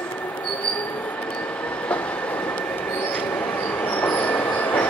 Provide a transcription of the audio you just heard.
(no speech)